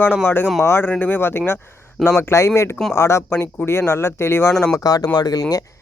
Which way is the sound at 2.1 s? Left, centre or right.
Left.